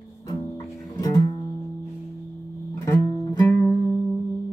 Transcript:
(no speech)